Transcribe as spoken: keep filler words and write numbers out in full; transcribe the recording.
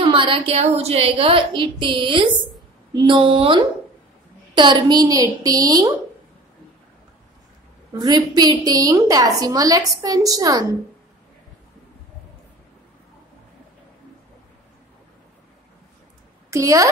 हमारा क्या हो जाएगा, it is non terminating repeating decimal expansion. Clear?